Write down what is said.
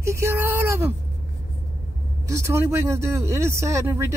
He killed all of them. This is Tony Wiggins, dude. It is sad and ridiculous.